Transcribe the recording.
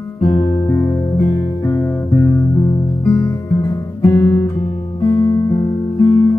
(no speech)